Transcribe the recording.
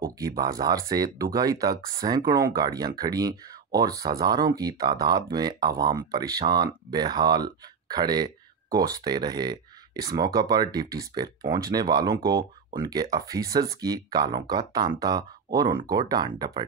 उग्गी बाजार से दुगाई तक सैकड़ों गाड़ियां खड़ी और हज़ारों की तादाद में अवाम परेशान बेहाल खड़े कोसते रहे। इस मौका पर ड्यूटीज़ पर पहुंचने वालों को उनके ऑफिसर्स की कालों का तांता और उनको डांट डपट।